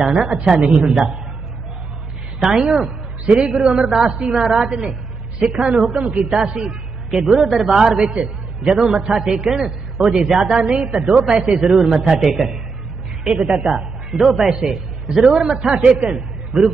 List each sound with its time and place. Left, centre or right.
0.0 s a man's voice: centre
2.4 s speech: centre
3.3 s a man's voice: centre
5.7 s speech: centre
6.4 s a man's voice: centre
11.7 s a man's voice: centre
15.4 s a man's voice: centre